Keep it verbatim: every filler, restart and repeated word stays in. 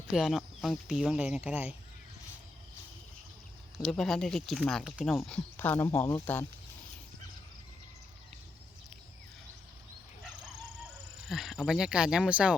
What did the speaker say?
เทื่อเนาะบางปีบางใดเนี่ยก็ได้ หรือว่าท่านได้ได้กินหมากดอกพี่น้อง พร้าวน้ำหอมลูกตาล อ่ะเอาบรรยากาศยามมื้อเช้า